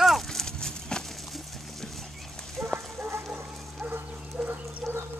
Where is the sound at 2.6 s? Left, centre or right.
Right.